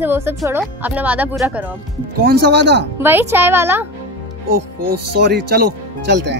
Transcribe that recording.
वो सब छोड़ो, अपना वादा पूरा करो अब। कौन सा वादा? वही चाय वाला। ओहो सॉरी, चलो चलते हैं।